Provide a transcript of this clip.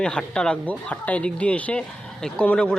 হাতটা রাখবো, হাতটা এদিক দিয়ে এসে এই কোমরের উপরে।